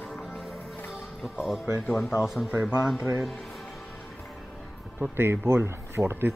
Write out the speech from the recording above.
Ito pa, oh, 21,500. Ito table, 40.